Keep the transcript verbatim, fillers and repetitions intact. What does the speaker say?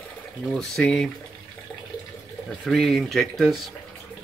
You will see the three injectors.